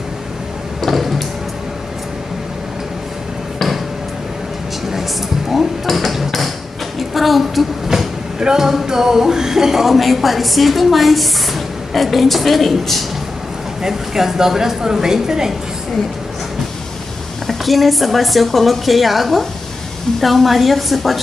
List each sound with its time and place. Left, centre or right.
0.7 s a sound: centre
5.9 s hammer: centre
7.0 s a sound: centre
8.4 s speech: centre
13.8 s a woman's voice: centre
17.5 s speech: centre